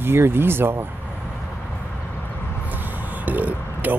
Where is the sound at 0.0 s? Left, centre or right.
Right.